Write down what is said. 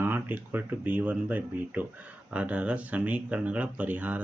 Not equal to b1 by b2 ಆದಾಗ ಸಮೀಕರಣಗಳ ಪರಿಹಾರ.